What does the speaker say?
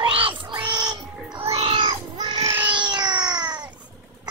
Wrestling World Finals.